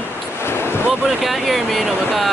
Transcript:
Hope you can hear me, you know, because